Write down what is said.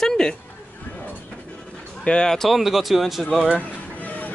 Send it. Yeah, I told him to go 2 inches lower.